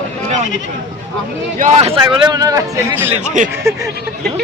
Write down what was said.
ইয়া, ছাগলে মনে হয় সেলফি তুলেছে।